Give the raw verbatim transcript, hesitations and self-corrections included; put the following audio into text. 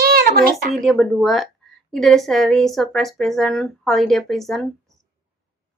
Iya sih, dia berdua. Ini dari seri Surprise Present, Holiday Present.